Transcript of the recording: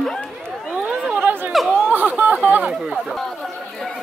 おー、素晴らしい。